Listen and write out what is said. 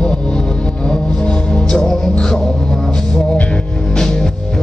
Don't call my phone.